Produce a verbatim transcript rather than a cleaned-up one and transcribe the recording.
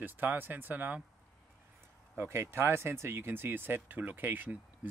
This tire sensor now. Okay, tire sensor you can see is set to location.